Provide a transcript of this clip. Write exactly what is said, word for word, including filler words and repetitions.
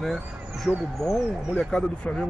Né? Jogo bom, a molecada do Flamengo.